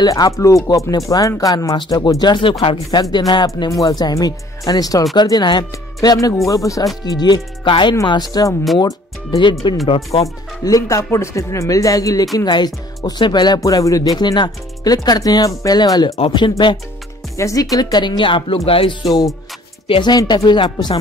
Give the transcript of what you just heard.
आप लोगों को अपने पुराने काइनमास्टर को जड़ से उखाड़ के फेंक देना है, अपने मोबाइल से I mean uninstall कर देना है। फिर अपने गूगल पर सर्च कीजिए KineMaster mod digitbin.com, link आपको डिस्क्रिप्शन में मिल जाएगी। लेकिन गाइस उससे पहले पूरा वीडियो देख लेना। क्लिक करते हैं पहले वाले ऑप्शन पे। जैसे ही क्लिक करेंगे आप लोग गाइस, सो ऐसा इंटरफेस आपको सामने।